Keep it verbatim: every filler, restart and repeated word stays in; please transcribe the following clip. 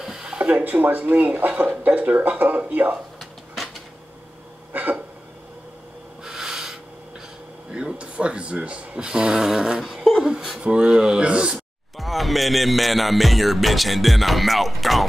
I drank too much lean. Dexter. Yeah. Yeah, what the fuck is this? For real, though. Five minute man, I'm in your bitch and then I'm out, gone.